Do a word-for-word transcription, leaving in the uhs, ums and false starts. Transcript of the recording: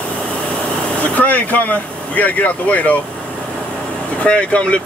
The crane coming. We gotta get out the way though. The crane coming, lift.